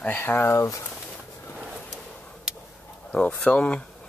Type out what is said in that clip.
I have a little film